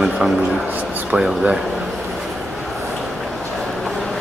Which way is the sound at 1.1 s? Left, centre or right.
Centre.